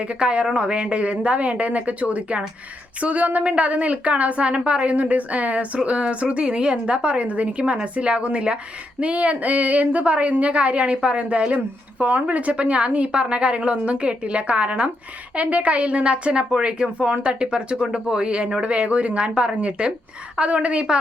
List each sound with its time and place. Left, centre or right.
0.0 s a woman's voice: right